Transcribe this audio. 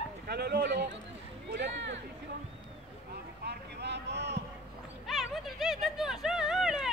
Déjalo, Lolo. Volvé a tu posición. ¡Eh, muéstrate, está todo allá, dale!